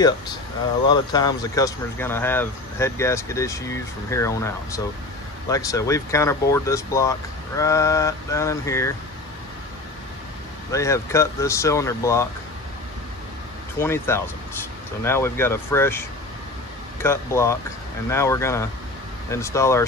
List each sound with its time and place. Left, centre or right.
0.8 s speech: centre
10.7 s speech: centre
13.7 s speech: centre